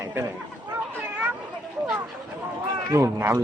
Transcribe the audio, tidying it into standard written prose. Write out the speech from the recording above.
ไปไหน นู่นน้ำ